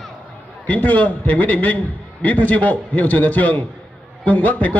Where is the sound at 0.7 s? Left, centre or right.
Left.